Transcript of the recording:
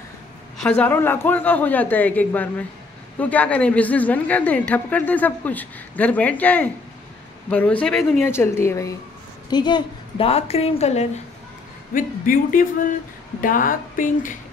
हज़ारों लाखों का हो जाता है एक एक बार में। तो क्या करें, बिजनेस बंद कर दें, ठप कर दें सब कुछ, घर बैठ जाएं? भरोसे पे दुनिया चलती है भाई, ठीक है। Dark cream colour with beautiful dark pink।